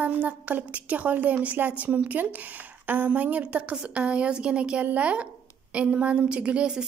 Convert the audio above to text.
Bunaqa qilib tikka holda ham ishlatish mumkin. Menga bitta qiz yozgan ekanlar. Endi menimcha gul.